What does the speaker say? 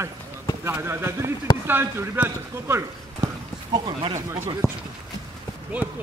Да, держите дистанцию, ребята, спокойно. Спокойно, Марьян, спокойно.